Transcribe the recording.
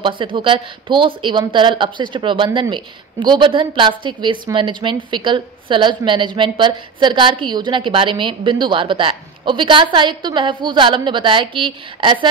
उपस्थित होकर ठोस एवं तरल अपशिष्ट प्रबंधन में Gobardhan, plastic waste management, faecal sludge management पर सरकार की योजना के बारे में बिंदुवार बताया। उप विकास आयुक्त महफूज आलम ने बताया कि